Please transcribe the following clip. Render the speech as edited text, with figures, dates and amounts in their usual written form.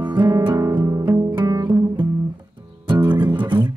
(no speech)